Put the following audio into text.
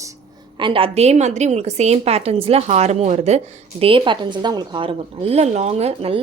And அதே மாதிரி உங்களுக்கு சேம் பேட்டர்ன்ஸில் ஹாரமும் வருது. அதே பேட்டர்ன்ஸில் தான் உங்களுக்கு ஹாரம் வரும். நல்ல லாங்கு, நல்ல.